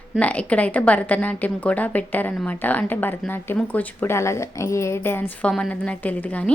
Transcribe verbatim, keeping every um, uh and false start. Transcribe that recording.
నా ఇక్కడైతే భరతనాట్యం కూడా పెట్టారనమాట. అంటే భరతనాట్యం, కూచిపూడి అలాగా ఏ డ్యాన్స్ ఫామ్ అన్నది నాకు తెలియదు కానీ.